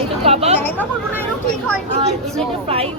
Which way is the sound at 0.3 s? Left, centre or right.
Right.